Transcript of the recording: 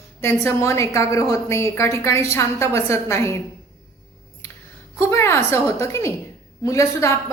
त्यांचं मन एकाग्र होत नाही, एका ठिकाणी शांत बसत नाहीत. खूप वेळा असं होतं की नाही, मुलंसुद्धा.